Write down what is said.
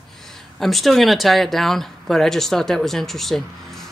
I'm still going to tie it down, but I just thought that was interesting.